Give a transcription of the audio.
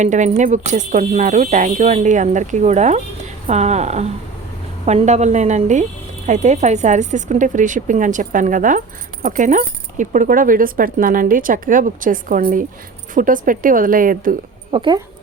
వెంట వెంటనే బుక్ చేసుకుంటున్నారు. Thank you అండి అందరికీ కూడా. 199 అండి. అయితే 5 శారీస్ తీసుకుంటే ఫ్రీ షిప్పింగ్ అని చెప్పాను కదా, ఓకేనా? ఇప్పుడు కూడా వీడియోస్ పెడుతున్నానండి, చక్కగా బుక్ చేసుకోండి. ఫొటోస్ పెట్టి వదిలేయద్దు, ఓకే.